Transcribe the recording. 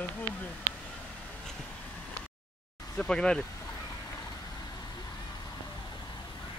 Все, погнали.